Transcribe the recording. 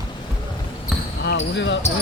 아, 옷에다.